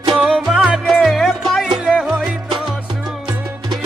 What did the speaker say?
তোমারে পাইলে হইতো সুখী।